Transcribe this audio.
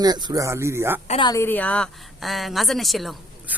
နဲ့ဆိုတဲ့ဟာလေးတွေက အဲ့ဒါလေးတွေက58လုံး။